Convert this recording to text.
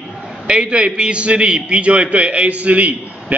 A 对 B 施力，B 就会对 A 施力。